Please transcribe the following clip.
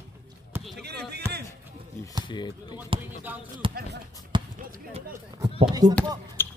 You shit. Pokto.